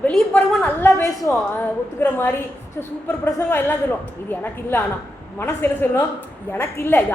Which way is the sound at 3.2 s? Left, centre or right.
Left.